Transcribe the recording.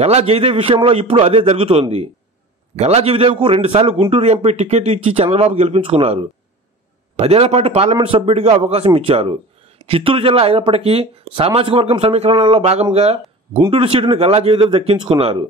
గల్లా జయదేవ్ విషయంలో ఇప్పుడు అదే జరుగుతోంది. గల్లా జయదేవ్కు రెండుసార్లు గుంటూరు ఎంపీ టికెట్ ఇచ్చి చంద్రబాబు గెలిపించుకున్నారు. 10 ఏళ్ల పాటు పార్లమెంట్ సభ్యుడిగా అవకాశం ఇచ్చారు. చిత్తూరు జిల్లా అయినప్పటికీ సామాజిక వర్గం సమీకరణలో భాగంగా గుంటూరు సీటును గల్లా జయదేవ్ దక్కించుకున్నారు.